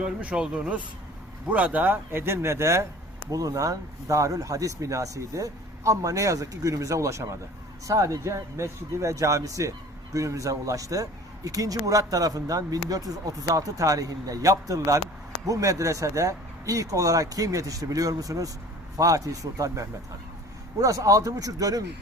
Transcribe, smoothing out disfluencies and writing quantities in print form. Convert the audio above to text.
Görmüş olduğunuz burada Edirne'de bulunan Darül Hadis binasıydı. Ama ne yazık ki günümüze ulaşamadı. Sadece mescidi ve Camisi günümüze ulaştı. İkinci Murat tarafından 1436 tarihinde yaptırılan bu medresede ilk olarak kim yetişti biliyor musunuz? Fatih Sultan Mehmet Han. Burası 6,5 dönüm.